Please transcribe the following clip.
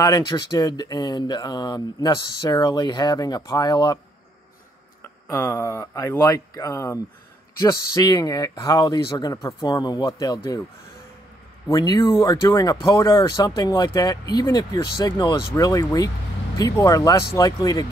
Not interested in necessarily having a pile up. I like just seeing how these are going to perform and what they'll do. When you are doing a POTA or something like that, even if your signal is really weak, people are less likely to